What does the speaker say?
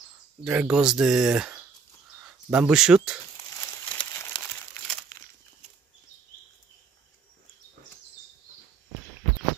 There goes the bamboo shoot.